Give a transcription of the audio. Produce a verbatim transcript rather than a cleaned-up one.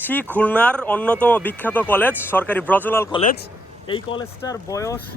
খুলনার অন্যতম বিখ্যাত কলেজ সরকারি ব্রজলাল কলেজ। এই কলেজটার বয়স।